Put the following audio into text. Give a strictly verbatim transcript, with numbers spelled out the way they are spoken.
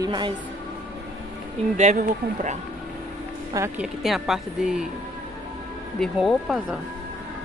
Mas em breve eu vou comprar. Aqui, aqui tem a parte de, de roupas, ó.